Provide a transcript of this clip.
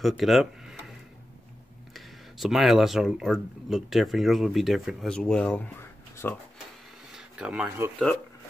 Hook it up. So my headlights are look different. Yours would be different as well. So got mine hooked up.